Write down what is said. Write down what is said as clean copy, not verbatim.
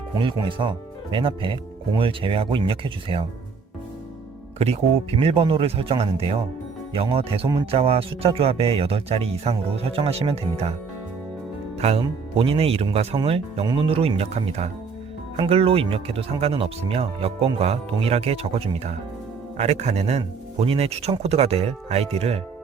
010에서 맨 앞에 0을 제외하고 입력해주세요. 그리고 비밀번호를 설정하는데요. 영어 대소문자와 숫자 조합의 8자리 이상으로 설정하시면 됩니다. 다음 본인의 이름과 성을 영문으로 입력합니다. 한글로 입력해도 상관은 없으며 여권과 동일하게 적어줍니다. 아래 칸에는 본인의 추천 코드가 될 아이디를